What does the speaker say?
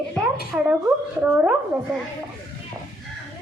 ಹಡಗು, Ro-Ro vessel.